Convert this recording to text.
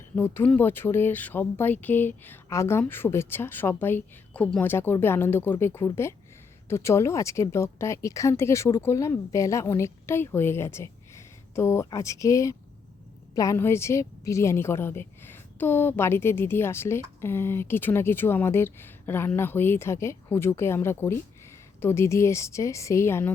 নতুন বছরের সবাইকে আগাম শুভেচ্ছা। সবাই খুব মজা করবে, আনন্দ করবে, ঘুরবে। তো চলো আজকের ব্লগটা এখান থেকে শুরু করলাম। বেলা অনেকটাই হয়ে গেছে। তো আজকে প্ল্যান হয়েছে বিরিয়ানি করা হবে। তো বাড়িতে দিদি আসলে কিছু না কিছু আমাদের রান্না হয়েই থাকে, হুজুকে আমরা করি। তো দিদি এসছে, সেই আনন্দ।